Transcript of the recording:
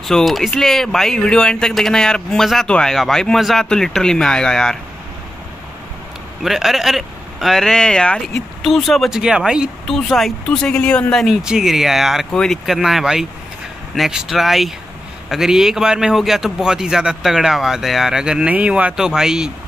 सो इसलिए भाई video and तक देखना यार, मज़ा तो आएगा भाई, मज़ा तो लिटरली में आएगा यार। अरे अरे अरे अरे यार इत्तू सा बच गया भाई, इत्तू सा, इत्तू से के लिए बंदा नीचे गिर गया यार। कोई दिक्कत ना है भाई, नेक्स्ट ट्राई। अगर ये एक बार में हो गया तो बहुत ही ज़्यादा तगड़ा बात है यार, अगर नहीं हुआ तो भाई।